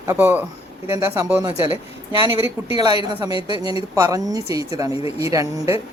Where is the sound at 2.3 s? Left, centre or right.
Left.